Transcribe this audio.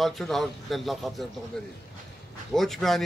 Շնորհակալություն հայտնել նախաձեռնողներին։ Ոչ միայն։